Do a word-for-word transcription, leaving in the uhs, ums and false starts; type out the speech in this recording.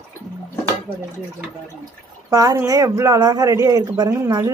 சாப்பாடு எப்படி இருக்குன்னு பாருங்க. பாருங்க எவ்வளோ அழகாக ரெடி ஆகிருக்கு பாருங்க. நல்லா.